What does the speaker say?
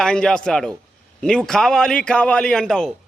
ఆయన చేస్తాడు. నీవు కావాలి కావాలి అంటావు.